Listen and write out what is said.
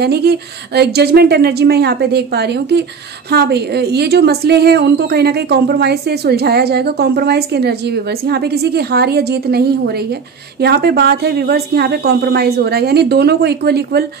यानी कि एक जजमेंट एनर्जी मैं यहाँ पे देख पा रही हूँ कि हाँ भाई ये जो मसले हैं उनको कहीं ना कहीं कॉम्प्रोमाइज से सुलझाया जाएगा। कॉम्प्रोमाइज की एनर्जी व्यूवर्स, यहाँ पे किसी की हार या जीत नहीं हो रही है। यहाँ पे बात है व्यूवर्स कि यहाँ पे कॉम्प्रोमाइज हो रहा है, यानी दोनों को इक्वल इक्वल।